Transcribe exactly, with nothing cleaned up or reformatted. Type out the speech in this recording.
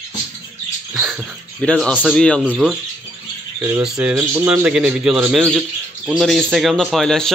Biraz asabi yalnız bu. Şöyle gösterelim. Bunların da gene videoları mevcut. Bunları Instagram'da paylaşacağım.